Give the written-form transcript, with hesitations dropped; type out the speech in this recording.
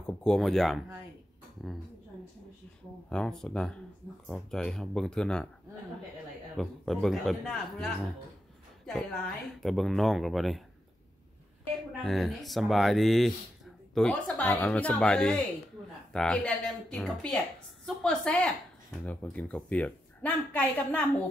ຄອບຄົວມາຢາມ. ເອົາຊັ້ນນະ ຂອບໃຈ ເຮົາເບິ່ງເທື່ອໜ້າ ໄປເບິ່ງ ໄປ ໃຈຫຼາຍ ໄປເບິ່ງນ້ອງກັນບັດນີ້. ສະບາຍດີຕຸ້ຍ. ໂອ້ ສະບາຍດີ ສະບາຍດີ ຕາ. ກິນອັນນັ້ນ ກິນເຂົ້າປຽກ ຊຸບເປີແຊບ. ເພິ່ນກິນເຂົ້າປຽກ ນ້ຳໄກ່ກັບນ້ຳໝູ.